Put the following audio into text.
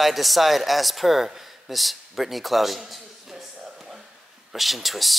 Side to side as per Miss Brittany Cloudy. Russian twist.